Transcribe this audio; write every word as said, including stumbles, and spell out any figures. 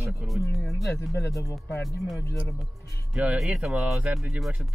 Akkor úgy. Igen, lehet, hogy beledobok pár gyümölcs darabot is. Ja, ja, írtam az erdei gyümölcsöt.